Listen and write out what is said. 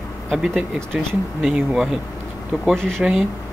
अभी तक एक्सटेंशन नहीं हुआ है। तो कोशिश रहे।